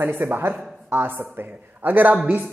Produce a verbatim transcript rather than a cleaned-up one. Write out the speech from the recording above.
आसानी से बाहर आ सकते हैं। अगर आप बीस।